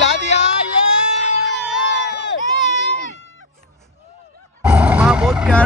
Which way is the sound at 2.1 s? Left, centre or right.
Left.